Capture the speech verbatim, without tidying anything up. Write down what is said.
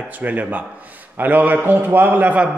Actuellement. Alors, comptoir, lavabo.